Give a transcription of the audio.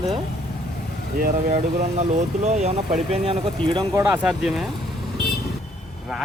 20 అడుగులున్న లోతులో ఏమన్నా పడిపోయింది అనుకో తీయడం కూడా అసాధ్యమే.